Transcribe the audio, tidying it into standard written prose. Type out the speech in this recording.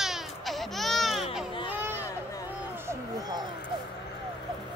نه.